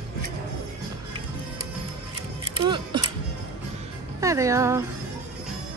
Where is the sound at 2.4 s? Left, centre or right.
Centre.